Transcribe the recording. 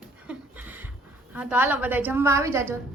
હા, તો હાલો બધા જમવા આવી જાજો.